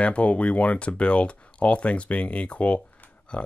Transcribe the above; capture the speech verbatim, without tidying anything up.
Example, we wanted to build, all things being equal, uh,